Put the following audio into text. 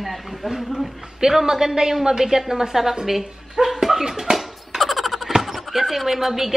Pero maganda yung mabigat na masarap, be. Kasi may mabigat.